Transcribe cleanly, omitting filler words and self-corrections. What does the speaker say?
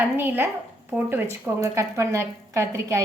தண்ணியில் போட்டு வச்சுக்கோங்க கட் பண்ண கத்திரிக்காய்.